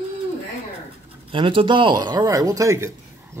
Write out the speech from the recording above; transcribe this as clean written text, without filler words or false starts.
And it's $1. All right, we'll take it.